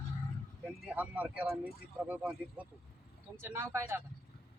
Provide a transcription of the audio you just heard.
त्यांनी हानमार केला. मी चित्रपट बांधित होतो. तुमचं नाव काय दादा?